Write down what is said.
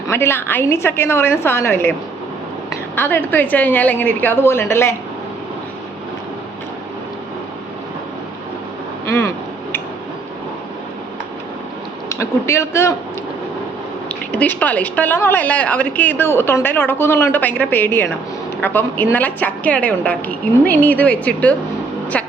മറ്റേ അയിനിച്ചക്ക എന്ന് പറയുന്ന സാധനമില്ലേ, അതെടുത്ത് വെച്ച് കഴിഞ്ഞാൽ എങ്ങനെ ഇരിക്കും, അതുപോലെ ഉണ്ടല്ലേ. കുട്ടികൾക്ക് ഇത് ഇഷ്ടമല്ല, ഇഷ്ടമല്ല എന്നുള്ളതല്ല, അവർക്ക് ഇത് തൊണ്ടയിൽ ഉടക്കും എന്നുള്ളതുകൊണ്ട് ഭയങ്കര പേടിയാണ്. അപ്പം ഇന്നലെ ചക്കയട ഉണ്ടാക്കി, ഇന്ന് ഇനി ഇത് വെച്ചിട്ട് ചക്ക.